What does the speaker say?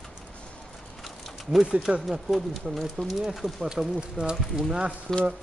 Мы сейчас находимся на этом месте, потому что у нас